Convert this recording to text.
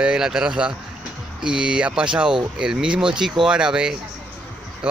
En la terraza y ha pasado el mismo chico árabe.